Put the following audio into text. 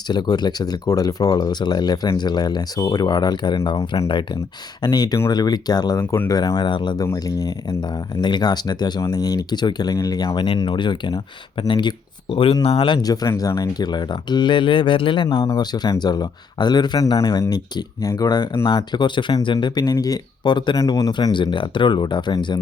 ഇൻസ്റ്റയിലൊക്കെ 1 ലക്ഷത്തിൽ കൂടുതൽ ഫോളോവേഴ്സ് ഉള്ളതല്ലേ, ഫ്രണ്ട്സ് ഉള്ളതല്ലേ. സോ ഒരുപാട് ആൾക്കാരുണ്ടാവും ഫ്രണ്ടായിട്ട് എന്ന്. എന്നെ ഏറ്റവും കൂടുതൽ വിളിക്കാറുള്ളതും കൊണ്ടുവരാൻ വരാറുള്ളതും, അല്ലെങ്കിൽ എന്തെങ്കിലും കാശിന്റെ അത്യാവശ്യം വന്നു കഴിഞ്ഞാൽ എനിക്ക് ചോദിക്കുക, അല്ലെങ്കിൽ അവൻ എന്നോട് ചോദിക്കാനോ. പിന്നെ എനിക്ക് ഒരു നാലഞ്ചോ ഫ്രണ്ട്സാണ് എനിക്കുള്ളത് കേട്ടോ. വിരലിൽ എണ്ണാവുന്ന കുറച്ച് ഫ്രണ്ട്സുള്ളൂ. അതിലൊരു ഫ്രണ്ടാണ് ഇവൻ നിക്കി. ഞങ്ങൾക്കിവിടെ നാട്ടിൽ കുറച്ച് ഫ്രണ്ട്സ് ഉണ്ട്, പിന്നെ എനിക്ക് പുറത്ത് 2-3 ഫ്രണ്ട്സ് ഉണ്ട്. അത്രേ ഉള്ളൂ കേട്ടോ ഫ്രണ്ട്സ്.